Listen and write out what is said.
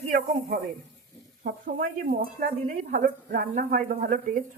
কীরকম হবে। সবসময় যে মশলা দিলেই ভালো রান্না হয় বা ভালো টেস্ট।